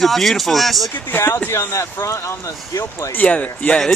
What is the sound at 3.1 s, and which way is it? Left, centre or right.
Speech, left.